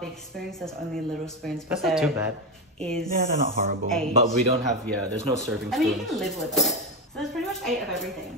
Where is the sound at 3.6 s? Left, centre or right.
Right.